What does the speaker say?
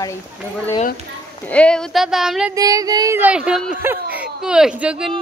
ए उता त हामीले देखेकै छैनौँ। को।